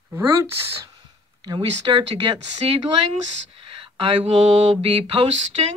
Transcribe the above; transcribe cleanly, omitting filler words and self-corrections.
roots and we start to get seedlings, I will be posting.